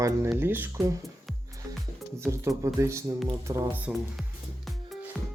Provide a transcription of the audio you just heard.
Спальне ліжко з ортопедичним матрасом.